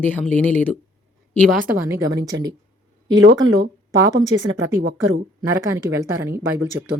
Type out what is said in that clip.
సందేహం లేనేలేదు. ఈ వాస్తవాన్ని గమనించండి. ఈ లోకంలో పాపం చేసిన ప్రతి ఒక్కరూ నరకానికి వెళ్తారని బైబిల్ చెప్తోంది.